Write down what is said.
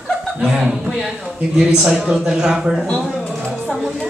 Yan. Hindi recycled ang wrapper na.